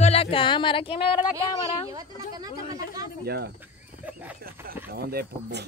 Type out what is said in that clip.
La cámara, ¿quién me agarra la cámara? Llévate la canaca para la casa. Ya. ¿A dónde es, pues, vos?